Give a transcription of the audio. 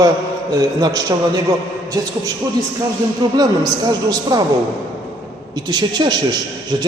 Nakrzyczał na niego. Dziecko przychodzi z każdym problemem, z każdą sprawą. I ty się cieszysz, że